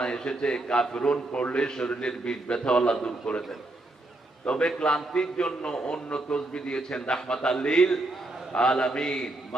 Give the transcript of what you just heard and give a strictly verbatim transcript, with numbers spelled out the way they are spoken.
এসেছে কাফিরুন পড়লে শরীরের বিষ ব্যথা আল্লাহ দূর করে দেন। তবে ক্লান্তির জন্য অন্য তসবিহ দিয়েছেন রাহমাতাল লিল আলামিন।